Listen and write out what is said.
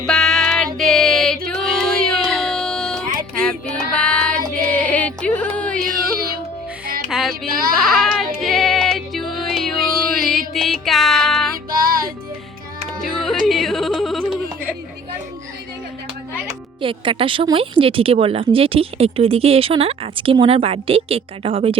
Birthday to you, happy birthday to you, happy birthday to you Ritika, to you. Cake কাটার সময় জেঠিকে বললাম, জেঠি একটু এদিকে এসো না, আজকে মোনার বার্থডে, কেক কাটা হবে।